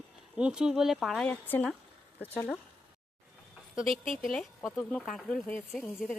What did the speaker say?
উঁচু বলে পারা যাচ্ছে না। তো চলো, তো দেখতেই পেলে কতগুলো কাঁকরোল হয়েছে নিজেদের।